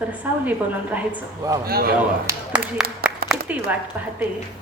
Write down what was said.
तर सावली बनून राहायचं. तुझी किती वाट पाहते.